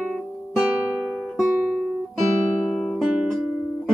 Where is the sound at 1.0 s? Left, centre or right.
Centre.